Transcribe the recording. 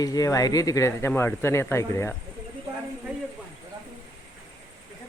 जे वायरी आहे तिकडे, त्याच्यामुळे अडचण येतात इकडे.